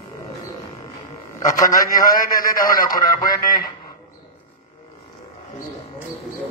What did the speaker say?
Yatsanganyiha ene le daho la Korabweni.